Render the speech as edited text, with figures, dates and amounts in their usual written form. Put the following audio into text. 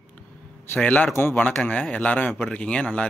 So எல்லாருக்கும் வணக்கங்க. எல்லாரும் எப்படி இருக்கீங்க? நல்லா